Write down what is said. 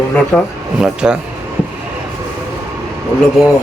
ওড়নাটা। ওড়নাটা। ওড়না বড়।